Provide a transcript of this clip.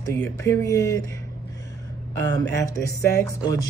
Your period, after sex, or